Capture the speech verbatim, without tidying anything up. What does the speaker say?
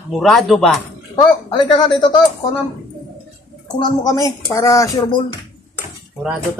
Murado ba? To, alika nga dito to. Kunan, kunan mo kami para sure ball. Murado.